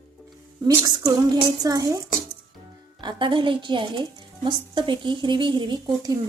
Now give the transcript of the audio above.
Mix करून घ्यायचं आहे. आता घालायची आहे मस्तपैकी हिरवी हिरवी कोथिंबीर.